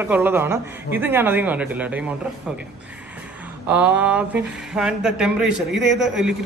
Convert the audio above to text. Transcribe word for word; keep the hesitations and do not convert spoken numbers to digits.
ഒക്കെ ഉള്ളതാണ്. ഇത് ഞാൻ അധികം കണ്ടിട്ടില്ല കേട്ടോ ഈ മോട്ടർ. ഓക്കെ, പിന്നെ and the temperature, ഇത് ഏത് ലിക്വിഡ്?